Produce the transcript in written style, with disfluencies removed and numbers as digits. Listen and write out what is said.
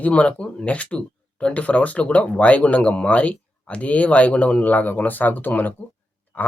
ఇది మనకు నెక్స్ట్ 24 అవర్స్లో కూడా వాయుగుండంగా మారి అదే వాయుగుండం లాగా కొనసాగుతూ మనకు.